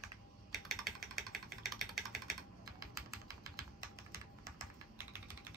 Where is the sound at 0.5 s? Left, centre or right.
Centre.